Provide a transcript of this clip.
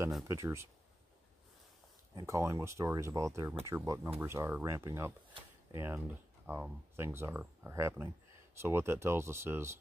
Sending pictures and calling with stories about their mature buck numbers are ramping up and things are happening. So what that tells us is